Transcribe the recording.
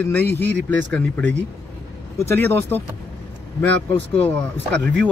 नई ही रिप्लेस करनी पड़ेगी। तो चलिए दोस्तों, मैं आपको उसका रिव्यू।